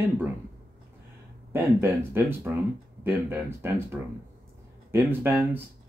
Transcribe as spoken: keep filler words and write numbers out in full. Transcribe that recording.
Bim broom. Ben bends Bim's broom. Bim bends Ben's broom. Bim's bends.